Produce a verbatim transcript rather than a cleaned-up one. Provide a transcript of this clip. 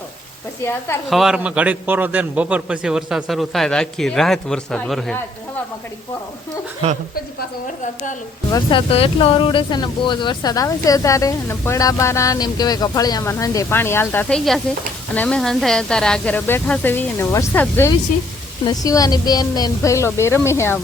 પછી અત્યારે સવારમાં ઘડીક પોરો દે ને બપોર પછી વરસાદ શરૂ થાય તો આખી રાત વરસાદ વરસે. સવારમાં ઘડીક પોરો, પછી પાછો વરસાદ ચાલુ. વરસાદ તો એટલો અરુડે છે ને, બહુ જ વરસાદ આવે છે અત્યારે. અને પડા બારા ને એમ કહેવાય કે ફળિયામાં હંધે પાણી હાલતા થઈ ગયા છે. અને અમે હંધાઈ અત્યારે આ ઘરે બેઠા છે અને વરસાદ જોઈ છીએ. અને શિવાની બેન ને ભૈલો બે રમે છે આમ.